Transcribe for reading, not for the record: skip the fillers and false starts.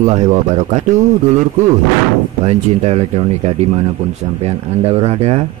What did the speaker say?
Warahmatullahi wabarakatuh, dulurku pencinta elektronika dimanapun sampean Anda berada.